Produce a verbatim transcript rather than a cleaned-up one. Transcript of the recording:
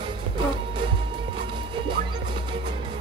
No.